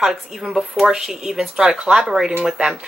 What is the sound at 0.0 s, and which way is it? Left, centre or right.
Speech, centre.